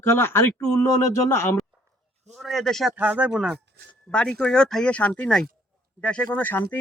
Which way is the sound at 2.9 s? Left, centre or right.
Centre.